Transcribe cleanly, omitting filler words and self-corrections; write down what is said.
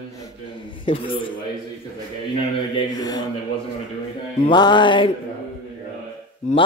Have been really lazy because they gave, you know, they gave you the one that wasn't going to do anything. Mine.